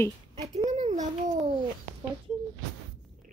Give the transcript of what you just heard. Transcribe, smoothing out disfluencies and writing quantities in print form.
I think I'm on level 14.